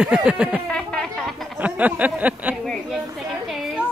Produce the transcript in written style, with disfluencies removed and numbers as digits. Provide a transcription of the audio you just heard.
Good work. You had your second turn.